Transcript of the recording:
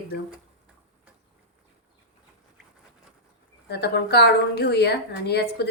एकदम. आता आपण काढून घेऊया आणि याच पद्धतीने.